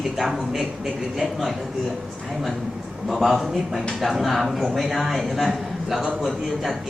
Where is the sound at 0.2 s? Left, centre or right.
Centre.